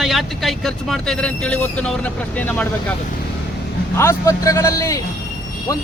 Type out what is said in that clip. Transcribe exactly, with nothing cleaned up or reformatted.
ಯಾತಕ್ಕಾಗಿ ಖರ್ಚು ಮಾಡ್ತಾ ಇದ್ದಾರೆ ಅಂತೇಳಿ ಇವತ್ತು ನಾವು ಅವ್ರನ್ನ ಪ್ರಶ್ನೆಯನ್ನ ಮಾಡಬೇಕಾಗುತ್ತೆ. ಆಸ್ಪತ್ರೆಗಳಲ್ಲಿ ಒಂದು.